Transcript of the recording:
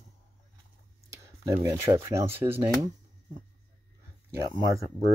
Never going to try to pronounce his name. You got Mark.